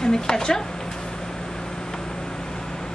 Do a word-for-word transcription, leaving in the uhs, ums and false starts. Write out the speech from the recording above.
And the ketchup.